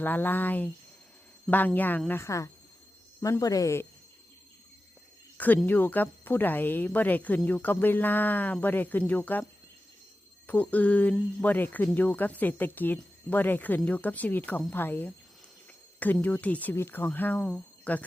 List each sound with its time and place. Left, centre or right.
0.0 s speech: left
2.0 s speech: left
5.6 s speech: left
10.4 s speech: centre